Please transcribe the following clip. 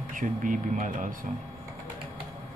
Should be Bimal also.